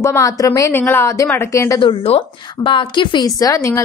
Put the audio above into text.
മാത്രമേ നിങ്ങൾ ആദ്യം അടക്കേണ്ടതുള്ളൂ. ബാക്കി ഫീസ് നിങ്ങൾ